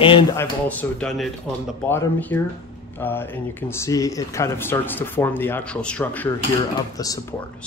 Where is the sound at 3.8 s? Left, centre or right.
Centre.